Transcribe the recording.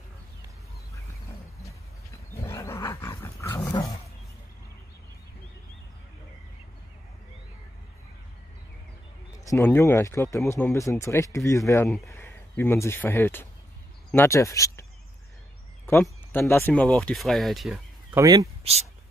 Ist noch ein Junger, ich glaube, der muss noch ein bisschen zurechtgewiesen werden, wie man sich verhält. Na Jeff, pst. Komm, dann lass ihm aber auch die Freiheit hier. Komm hin. Psst.